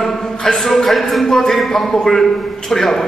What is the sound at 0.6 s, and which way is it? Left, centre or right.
A man's voice, centre.